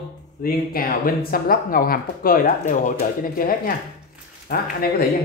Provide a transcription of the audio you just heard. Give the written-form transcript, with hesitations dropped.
Liêng cào, binh, sâm lốc, ngầu hầm, poker đó đều hỗ trợ cho anh em chơi hết nha. Đó, anh em có thể.